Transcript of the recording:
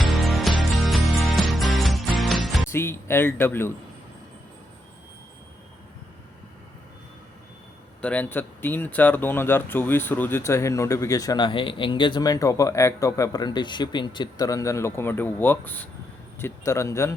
CLW. तर यांचं 3/4/2024 रोजीचं हे नोटिफिकेशन आहे. Engagement of a act of apprenticeship in Chittaranjan Locomotive Works, Chittaranjan.